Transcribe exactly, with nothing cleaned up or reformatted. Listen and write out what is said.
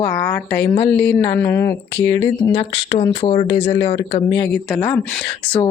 ಆ ಟೈಮಲ್ಲಿ ನಾನು ಕೇಳಿದ ನೆಕ್ಸ್ಟ್ ಒಂದು ಫೋರ್ ಡೇಸಲ್ಲಿ ಅವ್ರಿಗೆ ಕಮ್ಮಿ ಆಗಿತ್ತಲ್ಲ. ಸೊ.